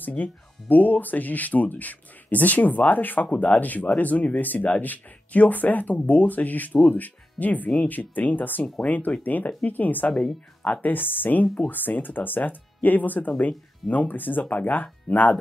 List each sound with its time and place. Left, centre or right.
0.1 s speech: left
10.9 s speech: left
14.4 s speech: left